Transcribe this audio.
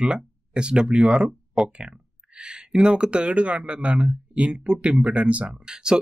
SWR ഓക്കെയാണ്. ഇനി നമുക്ക് തേർഡ് കാണേണ്ടത് എന്താണ്? ഇൻപുട്ട് ഇമ്പിഡൻസ് ആണ്. സോ